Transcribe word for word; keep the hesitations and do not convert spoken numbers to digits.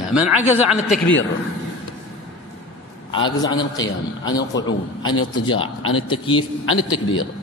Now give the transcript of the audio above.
من عجز عن التكبير، عاجز عن القيام، عن القعود، عن الاضطجاع، عن التكييف، عن التكبير.